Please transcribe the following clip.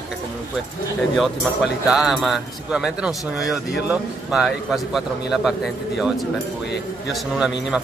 Che comunque è di ottima qualità, ma sicuramente non sono io a dirlo, ma i quasi 4.000 partenti di oggi, per cui io sono una minima.